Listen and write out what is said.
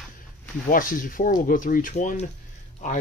If you've watched these before, we'll go through each one. I